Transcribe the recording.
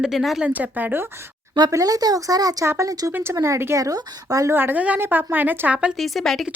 దినార్లు అని చెప్పాడు. మా పిల్లలైతే ఒకసారి ఆ చేపల్ని చూపించమని అడిగారు. వాళ్ళు అడగగానే పాపం ఆయన చేపలు తీసి బయటికి.